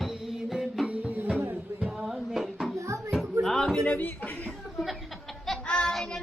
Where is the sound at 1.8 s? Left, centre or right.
Centre.